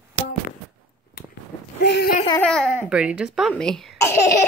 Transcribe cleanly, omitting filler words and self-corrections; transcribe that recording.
Birdie just bumped me.